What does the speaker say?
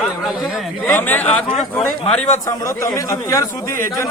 તમે મારી વાત સાંભળો, તમે અત્યાર સુધી એજન્સી.